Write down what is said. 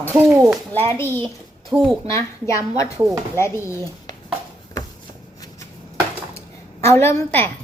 ถูกและดี ถูกนะ ย้ำว่าถูกและดี เอาเริ่มแต่